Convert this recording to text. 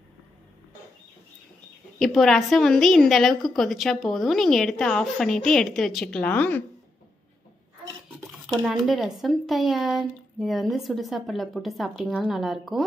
இப்போ ரசம் வந்து இந்த அளவுக்கு கொதிச்சா போதும். நீங்கள் எடுத்து ஆஃப் பண்ணிவிட்டு எடுத்து வச்சுக்கலாம். இப்போ நண்டு ரசம் தயார். இதை வந்து சுடு சாப்பாடில் போட்டு சாப்பிட்டீங்கனாலும் நல்லாயிருக்கும்.